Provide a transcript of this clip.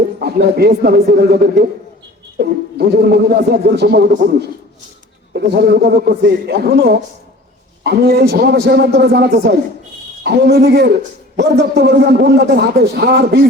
আপনারা বিএস নামে চেনেন যাদেরকে, দুজন মহিলা আছে, একজন সম্ভবত পুরুষ, এদের সাথে যোগাযোগ করছি। এখনো আমি এই সমাবেশের মাধ্যমে জানাতে চাই, আওয়ামী লীগের পর্যাপ্ত পরিমাণ গুন্ডাদের হাতে সার বীজ।